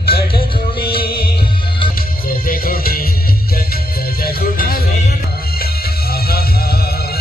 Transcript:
ನಡೆನುಡಿ ಎದೆಗುಡಿ ಗಂಧದ ಗುಡಿ. ಆಹಾ.